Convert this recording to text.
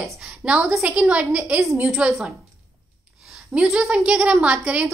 Now the second one is mutual fund. Mutual fund की अगर हम बात करें।